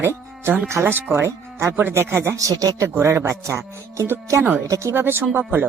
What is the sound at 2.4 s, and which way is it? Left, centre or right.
A man's voice, right.